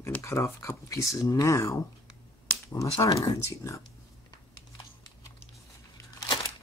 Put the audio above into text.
I'm going to cut off a couple pieces now while my soldering iron's heating up.